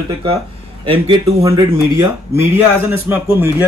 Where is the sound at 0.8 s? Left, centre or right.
Centre.